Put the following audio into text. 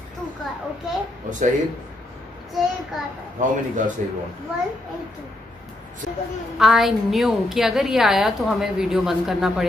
Two car, okay? और Sahir? Three car. How many cars Sahir want? 1 and 2. I knew कि अगर ये आया तो हमें वीडियो बंद करना पड़ेगा।